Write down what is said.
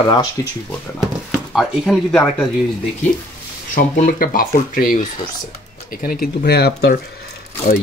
রাশ কিছুই পড়বে না। আর এখানে যদি আরেকটা জিনিস দেখি, সম্পূর্ণ একটা বাফল ট্রে ইউজ করছে। এখানে কিন্তু ভাইয়া আপনার।